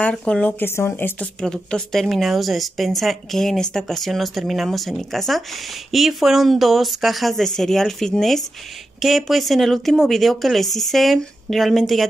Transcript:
Con lo que son estos productos terminados de despensa, que en esta ocasión los terminamos en mi casa, y fueron dos cajas de cereal fitness que pues en el último video que les hice realmente ya.